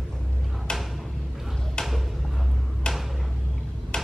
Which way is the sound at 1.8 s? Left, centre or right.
Centre.